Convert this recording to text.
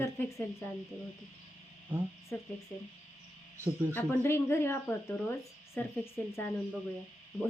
Surf एक्सेलचं आणते बहुतेक. हा? Surf Excel. Surf Excel. आपण रिन घरी वापरतो रोज, सर्फ एक्सेलचं आणून बघूया.